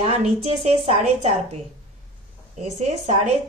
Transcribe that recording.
यहाँ नीचे से 4.5 पे ऐसे साढ़े